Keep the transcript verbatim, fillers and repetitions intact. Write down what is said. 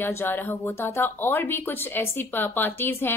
जा रहा होता था। और भी कुछ ऐसी पार्टीज हैं।